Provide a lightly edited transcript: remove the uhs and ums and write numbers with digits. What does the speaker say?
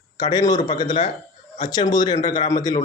கடையனூர் பக்கத்தில் அச்சன்புதூர் என்ற கிராமத்தில்.